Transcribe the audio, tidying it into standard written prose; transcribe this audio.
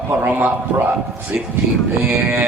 ปรมประสิทธิเม